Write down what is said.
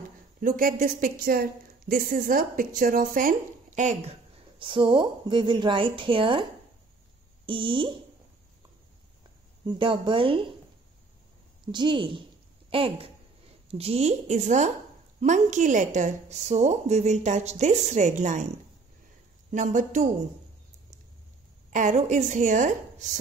Look at this picture. This is a picture of an egg. So we will write here E double G, egg. G is a monkey letter. So we will touch this red line. Number 2. Arrow is here.